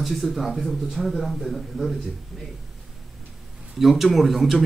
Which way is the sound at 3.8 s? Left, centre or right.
Centre.